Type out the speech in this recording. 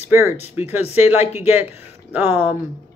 Spirits, because say like you get